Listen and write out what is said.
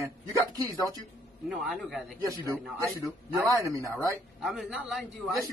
You got the keys, don't you? No, I don't got the keys. Yes, you do. Right now. Yes, you do. You're lying to me now, right? I'm not lying to you. Yes, you.